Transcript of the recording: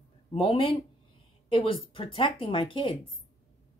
Moment, it was protecting my kids.